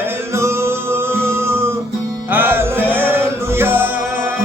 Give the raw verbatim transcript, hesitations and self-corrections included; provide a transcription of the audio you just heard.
할렐루야.